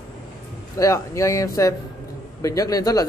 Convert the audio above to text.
Đây ạ, như anh em xem, mình nhấc lên rất là.